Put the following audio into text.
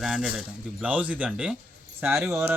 Branded item. ఇది blouse ఇది అండి. శారీ ఓవరాల్.